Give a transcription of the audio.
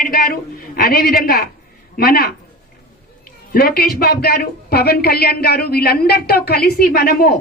గారు, అదేవిధంగా మన లోకేష్ బాబు గారు, పవన్ కళ్యాణ్ గారు, వీళ్ళందరితో కలిసి మనము.